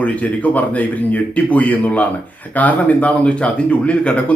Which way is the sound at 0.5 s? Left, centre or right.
Left.